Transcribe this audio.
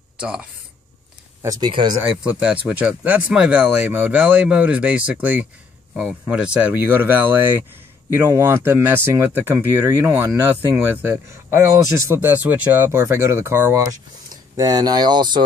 It's off. That's because I flipped that switch up. That's my valet mode. Valet mode is basically, well, what it said. When you go to valet, you don't want them messing with the computer. You don't want nothing with it. I always just flip that switch up, or if I go to the car wash, then I also